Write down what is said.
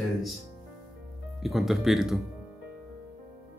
Ustedes. Y con tu espíritu.